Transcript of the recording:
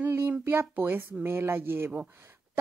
Limpia, pues me la llevo.